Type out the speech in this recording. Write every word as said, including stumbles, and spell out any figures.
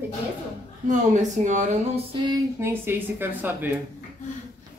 Foi preso? Não, minha senhora, eu não sei, nem sei se quero saber.